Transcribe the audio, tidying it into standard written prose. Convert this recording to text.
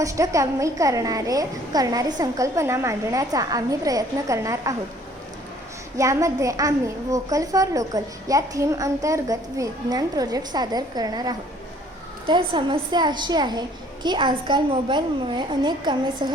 कष्ट कमी करणारी संकल्पना मांडण्याचा आम्ही प्रयत्न करणार आहोत. यामध्ये आम्ही vocal for local या थीम अंतर्गत विज्ञान प्रोजेक्ट सादर करणार आहोत. तर समस्या अशी आहे की आजकाल मोबाईलमुळे अनेक कामे सहज.